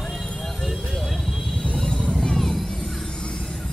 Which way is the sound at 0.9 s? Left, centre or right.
Centre.